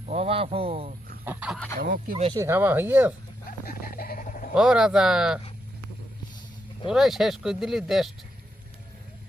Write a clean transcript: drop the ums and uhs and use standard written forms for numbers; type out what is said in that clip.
ও বাপু, এমন কি বেশি খাওয়া হইয়ে? ও রাজা, তোরাই শেষ করে দিলি দেশ।